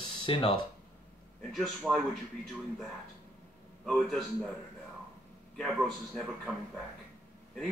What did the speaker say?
Synod. And just why would you be doing that? Oh, it doesn't matter now. Gavros is never coming back. And he